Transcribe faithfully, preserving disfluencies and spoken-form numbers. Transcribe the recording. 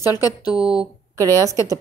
Que tú creas que te